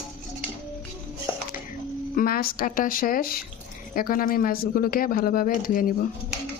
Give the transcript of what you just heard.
মাছ কাটা শেষ, এখন আমি মাছগুলোকে ভালোভাবে ধুয়ে নিব।